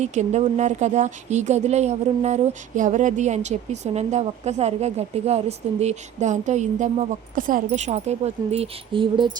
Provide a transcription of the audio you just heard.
కింద ఉన్నారు కదా, ఈ గదిలో ఎవరున్నారు, ఎవరది అని చెప్పి సునంద ఒక్కసారిగా గట్టిగా అరుస్తుంది. దాంతో ఇందమ్మ ఒక్కసారిగా షాక్ అయిపోతుంది. ఈవిడొచ్చి.